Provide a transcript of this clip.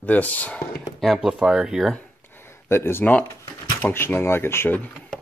This amplifier here that is not functioning like it should.